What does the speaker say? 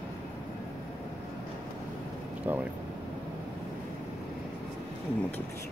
السلام عليكم.